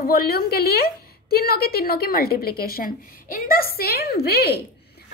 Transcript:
Volume के लिए तीनों के तीनों की multiplication. In the same way.